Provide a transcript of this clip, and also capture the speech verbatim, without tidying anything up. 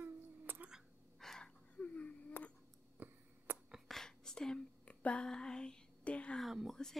Senpai, te amo.